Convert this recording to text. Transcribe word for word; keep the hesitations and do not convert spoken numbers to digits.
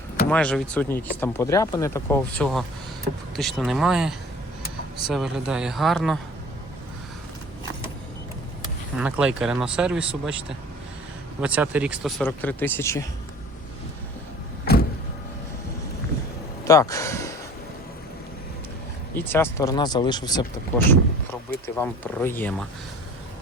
Майже відсутні якісь там подряпини, такого всього фактично немає. Все виглядає гарно. Наклейка Renault сервісу, бачите. двадцятий рік, сто сорок три тисячі. Так. І ця сторона залишився б також пробити вам проєма.